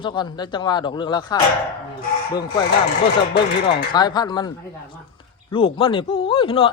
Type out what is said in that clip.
ซะก่อนได้จังว่าดอกเรื่องราคา เบิ่งควายงามเบิ่งซะเบิ่งพี่น้องสายพันธุ์มัน ลูกมันนี่โอ้ยพี่น้อง